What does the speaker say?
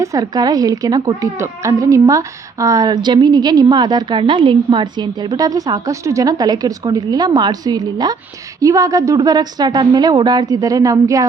ಸರ್ಕಾರ ಹೇಳಿಕೆನ ಕೊಟ್ಟಿತ್ತು. ಅಂದರೆ ನಿಮ್ಮ ಜಮೀನಿಗೆ ನಿಮ್ಮ ಆಧಾರ್ ಕಾರ್ಡ್ನ ಲಿಂಕ್ ಮಾಡಿಸಿ ಅಂತ ಹೇಳ್ಬಿಟ್ಟು. ಆದರೆ ಸಾಕಷ್ಟು ಜನ ತಲೆ ಕೆಡಿಸ್ಕೊಂಡಿರಲಿಲ್ಲ, ಮಾಡಿಸೂ ಇರಲಿಲ್ಲ. ಇವಾಗ ದುಡ್ಡು ಬರೋಕ್ಕೆ ಸ್ಟಾರ್ಟ್ ಆದಮೇಲೆ ಓಡಾಡ್ತಿದ್ದಾರೆ, ನಮಗೆ.